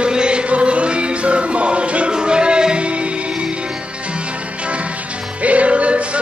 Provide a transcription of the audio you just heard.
Maple leaves of Monterey. It looks.